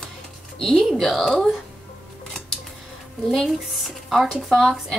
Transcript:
Eagle, lynx, Arctic fox, and